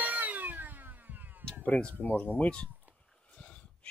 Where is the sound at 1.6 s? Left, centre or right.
Left.